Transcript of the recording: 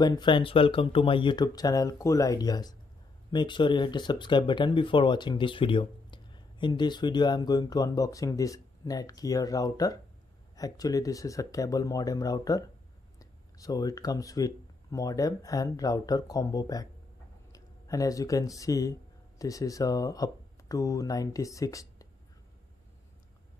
And friends, welcome to my YouTube channel Cool Ideas. Make sure you hit the subscribe button before watching this video. In this video I am going to unboxing this Netgear router. Actually this is a cable modem router. So it comes with modem and router combo pack. And as you can see, this is up to 96.